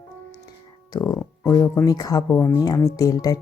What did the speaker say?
তো ওই রকমই খাবো আমি। তেলটা।